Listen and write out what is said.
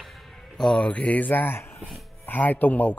Ghế da hai tông màu.